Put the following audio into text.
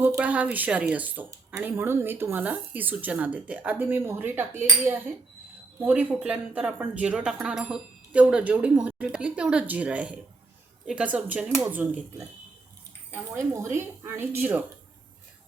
भोपळा हा विषारी असतो आणि म्हणून मी तुम्हाला ही सूचना देते. आधी मी मोहरी टाकलेली आहे. मोहरी फुटल्यानंतर आपण जिरं टाकणार आहोत. तेवढं जेवढी मोहरी टाकली तेवढंच जिरं आहे. एका चमच्याने मोजून घेतलं आहे. त्यामुळे मोहरी आणि जिरं.